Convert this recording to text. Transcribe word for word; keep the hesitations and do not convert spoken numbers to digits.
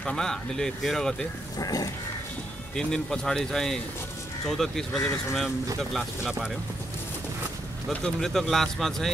हामीले तेह्र गते तिन दिन पछाडि चाहिँ चौध तिस बजेको समयमा मृतक लास फेला पार्यौँ र त्यो मृतक लासमा चाहिँ।